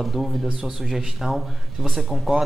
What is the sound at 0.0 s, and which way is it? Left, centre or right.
A man's voice, centre.